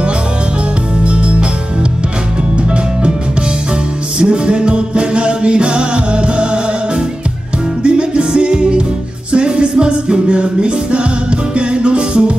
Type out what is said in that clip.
Se te nota en la mirada, dime que sí, sé que es más que una amistad lo que nos une.